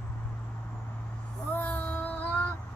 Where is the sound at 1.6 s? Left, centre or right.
Left.